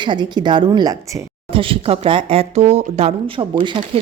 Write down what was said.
সাজে কি দারুণ লাগছে। কথা শিক্ষকরা এত দারুণ সব বৈশাখের।